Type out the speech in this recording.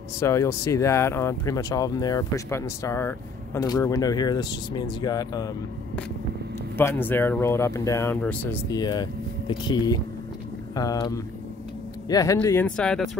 So you'll see that on pretty much all of them there. Push button start on the rear window here. This just means you got buttons there to roll it up and down versus the key. Yeah, heading to the inside, that's